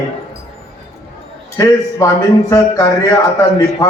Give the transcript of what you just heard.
हे स्वामींचं कार्य आता निफाड.